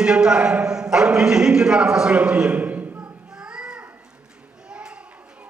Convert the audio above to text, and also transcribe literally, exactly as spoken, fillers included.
देता है और बीज ही के द्वारा फसल होती है।